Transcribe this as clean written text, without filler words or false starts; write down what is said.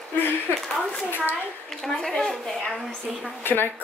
I want to say hi. It's my special day. I want to say hi. Can I?